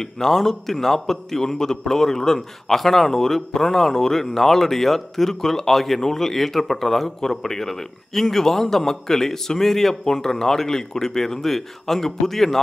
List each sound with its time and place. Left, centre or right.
0.0 s a man's voice: centre